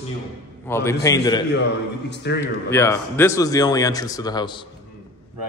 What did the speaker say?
New. Well, they painted it. The exterior of the house. This was the only entrance to the house. Right.